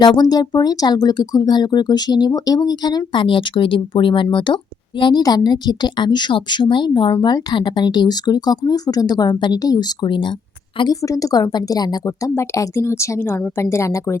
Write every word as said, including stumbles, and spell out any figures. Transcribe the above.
লবণ দেওয়ার পরে চালগুলোকে খুবই ভালো করে কষিয়ে নেব এবং এখানে আমি পানি অ্যাড করে দিব পরিমাণ মতো। বিরিয়ানি রান্নার ক্ষেত্রে আমি সবসময় নর্মাল ঠান্ডা পানিটা ইউজ করি, কখনোই ফুটন্ত গরম পানিটা ইউজ করি না। আগে ফুটন্ত গরম পানিতে রান্না করতাম, বাট একদিন হচ্ছে আমি নর্মাল পানিতে রান্না করেছি।